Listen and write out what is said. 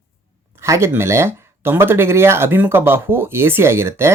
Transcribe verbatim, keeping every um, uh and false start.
ಹಾಗಿದ್ಮೇಲೆ ತೊಂಬತ್ತು ಡಿಗ್ರಿಯ ಅಭಿಮುಖ ಬಾಹು ಎ ಸಿ ಆಗಿರುತ್ತೆ.